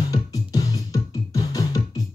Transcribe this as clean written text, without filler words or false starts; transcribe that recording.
(no speech)